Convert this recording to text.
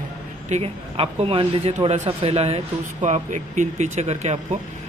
ठीक है। आपको मान लीजिए थोड़ा सा फैला है तो उसको आप एक पिन पीछे करके आपको।